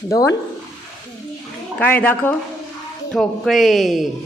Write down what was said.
दोन काय दाखव. ठोकळे.